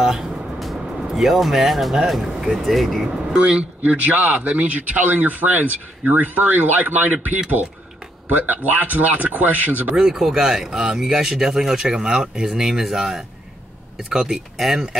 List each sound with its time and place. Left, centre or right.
0.0 s music: centre
0.7 s speech: centre
3.3 s speech: right
3.9 s speech: right
9.9 s speech: centre